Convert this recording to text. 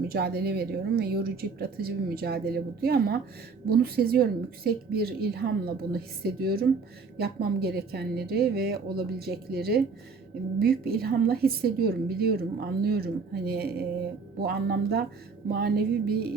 Mücadele veriyorum ve yorucu, yıpratıcı bir mücadele bu diyor ama bunu seziyorum. Yüksek bir ilhamla bunu hissediyorum. Yapmam gerekenleri ve olabilecekleri büyük bir ilhamla hissediyorum, biliyorum, anlıyorum. Hani bu anlamda manevi bir